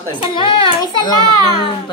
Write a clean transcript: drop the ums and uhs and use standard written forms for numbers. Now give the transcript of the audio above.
Isa lang, isa lang.